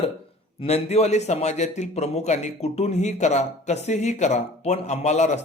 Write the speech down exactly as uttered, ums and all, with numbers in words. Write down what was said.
नंदीवाले समाजातील प्रमुखांनी कुठूनही करा, कसेही करा, पण आम्हाला रस्ता.